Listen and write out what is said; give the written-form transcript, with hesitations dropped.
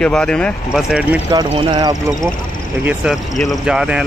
के बारे में, बस एडमिट कार्ड होना है आप लोगों को। देखिए सर ये लोग जा रहे हैं।